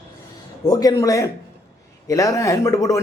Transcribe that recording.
Okay நண்பர்களே, எல்லோரும் helmet போட்டு.